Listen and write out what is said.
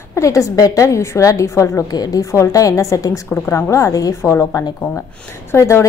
But it is better யூஸ்வலாக டிஃபால்ட்டாக என்ன செட்டிங்ஸ் கொடுக்குறாங்களோ அதையே ஃபாலோ பண்ணிக்கோங்க. ஸோ இதோட